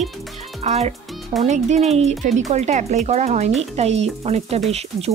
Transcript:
আর অনেক দিন এই ফেভিকলটা অ্যাপ্লাই করা হয়নি, তাই অনেকটা বেশ।